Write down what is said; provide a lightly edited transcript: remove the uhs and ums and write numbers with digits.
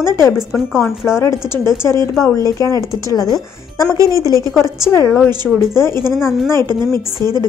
3 table spoon cornflour എടുത്തിട്ടുണ്ട്. ചെറിയൊരു ബൗളിലേക്കാണ് എടുത്തിട്ടുള്ളത്. നമുക്കിനി ഇതിലേക്ക് കുറച്ച് വെള്ളം ഒഴിച്ചു കൊടുത്ത് ഇതിനെ നന്നായിട്ടൊന്ന് മിക്സ് ചെയ്തെടുക്കാം.